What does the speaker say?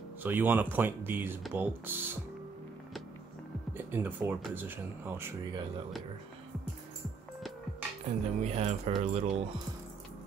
So you want to point these bolts in the forward position. I'll show you guys that later. And then we have her little